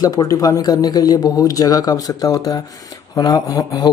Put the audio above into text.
मतलब poultry farming करने के लिए बहुत जगह का आवश्यकता होता है, होना।